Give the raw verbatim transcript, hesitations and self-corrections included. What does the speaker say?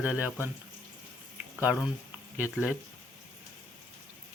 झाले, आपण काढून घेतलेत.